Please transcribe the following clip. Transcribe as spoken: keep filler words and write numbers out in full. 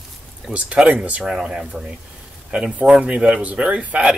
was cutting the Serrano ham for me had informed me that it was very fatty.